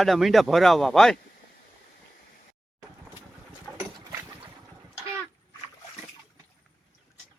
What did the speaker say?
આડા મીંડા ભરાવવા ભાઈ.